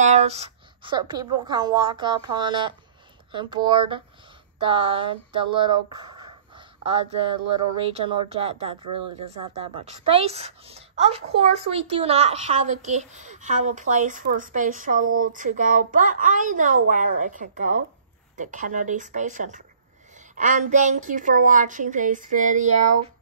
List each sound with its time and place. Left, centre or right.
0.0 s speech: right
9.8 s a woman's voice: centre